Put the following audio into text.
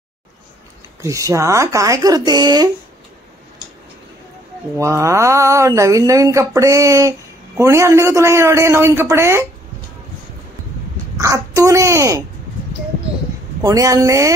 क्रिशा, काय करते? वा, नवीन नवीन कपडे कोणी आणले का तुला हे एवढे नवीन कपडे? आतूने कोणी आणले?